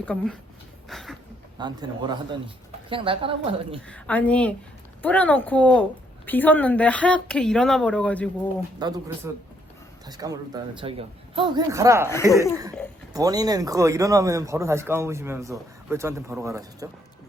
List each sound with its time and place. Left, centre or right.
0.0 s speech: centre
0.9 s a sound: centre
1.5 s a man's voice: centre
3.8 s speech: centre
8.8 s a man's voice: centre
12.3 s speech: centre
13.1 s a man's voice: centre